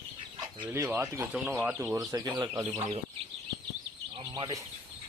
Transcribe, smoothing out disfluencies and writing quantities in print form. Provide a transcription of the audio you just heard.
வெளியே வாத்துக்கு வச்சோம்னா வாத்து ஒரு செகண்டில் காலி பண்ணிடும். ஆமாடி.